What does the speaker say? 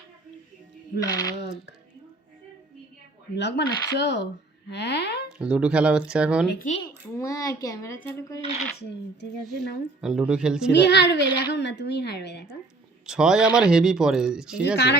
Blog blog বানাচ্ছো? হ্যাঁ। Ludo খেলা হচ্ছে এখন। দেখি, উমা ক্যামেরা চালু করে রেখেছে। ঠিক আছে, নাও। লুডো খেলছি। তুমি হারবে, দেখো না, তুমি হারবে, দেখো। 6 আমার হেভি পড়ে, ঠিক আছে। কারা।